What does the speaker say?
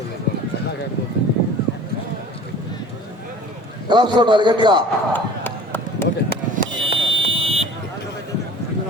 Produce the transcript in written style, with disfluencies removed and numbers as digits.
Claps కొట్టాలి గట్టిగా.